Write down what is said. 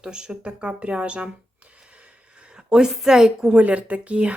Тож, що така пряжа. Ось цей колір такий.